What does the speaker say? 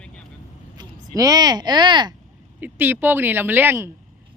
นี่ เออ ตีโป่งนี่ล่ะมื้อแลง